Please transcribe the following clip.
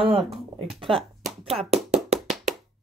Clap, clap.